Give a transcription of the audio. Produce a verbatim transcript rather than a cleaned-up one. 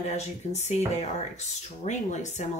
As you can see, they are extremely similar.